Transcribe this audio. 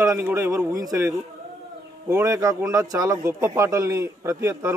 కూడా ఎవరు ఊహించలేదు. పోవడే కాకుండా చాలా గొప్ప పాటల్ని ప్రతి తను.